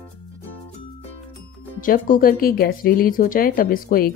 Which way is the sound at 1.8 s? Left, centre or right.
Left.